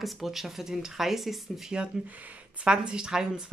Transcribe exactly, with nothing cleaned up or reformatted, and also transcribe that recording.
Tagesbotschaft für den dreißigsten vierten zweitausenddreiundzwanzig.